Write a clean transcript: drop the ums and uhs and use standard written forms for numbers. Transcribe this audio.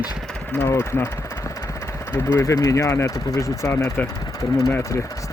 Na okna, bo były wymieniane, to powyrzucane te termometry.